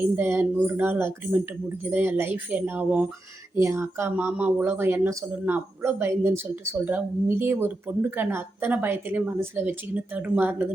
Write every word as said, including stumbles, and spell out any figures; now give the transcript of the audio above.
இந்த நூறு நாள் அக்ரிமெண்ட்டு முடிஞ்சதும் என் லைஃப் என்ன ஆகும், என் அக்கா மாமா உலகம் என்ன சொல்லணும்னு நான் அவ்வளோ பயந்தேன்னு சொல்லிட்டு சொல்கிறா. உண்மையிலேயே ஒரு பொண்ணுக்கான அத்தனை பயத்திலையும் மனசில் வச்சுக்கின்னு தடுமாறினது.